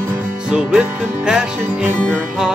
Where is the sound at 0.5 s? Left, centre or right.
Centre.